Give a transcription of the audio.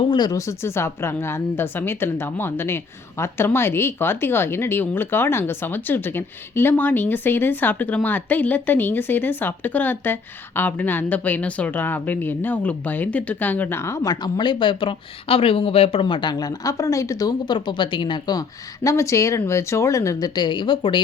அவங்களும் ருசித்து சாப்பிட்றாங்க. அந்த சமயத்தில் இந்த அம்மா வந்தோடனே ஆத்திரமா, ஏய் கார்த்திகா என்னடி உங்களுக்காக நான் அங்கே சமைச்சிக்கிட்டு இருக்கேன். இல்லைம்மா நீங்கள் செய்கிறது சாப்பிட்டுக்கிறோமா அத்தை, இல்லை அத்தை நீங்கள் செய்கிறது சாப்பிட்டுக்கிறோம் அத்தை அப்படின்னு அந்த பையனும் சொல்கிறான். அப்படின்னு என்ன அவங்களுக்கு பயந்துட்டு இருக்காங்கன்னா, ஆமாம் நம்மளே பயப்படுறோம், அப்புறம் இவங்க பயப்பட மாட்டாங்களான்னு. அப்புறம் நைட்டு தூங்க போகிறப்ப பார்த்தீங்கன்னாக்கும் நம்ம சேரன் சோழன் இருந்துட்டு இவ கூட.